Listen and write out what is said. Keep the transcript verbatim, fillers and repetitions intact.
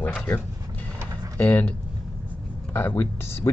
With here. And uh, we, we